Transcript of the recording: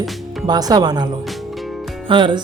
বাসা বানালো। আর।